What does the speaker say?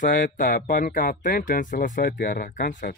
Selesai tahapan cutting dan selesai diarahkan, saya.